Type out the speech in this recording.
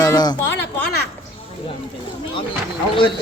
ป๋อละ ป๋อละ เอาเอิ้น